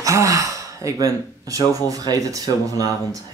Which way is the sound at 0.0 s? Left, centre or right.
Right.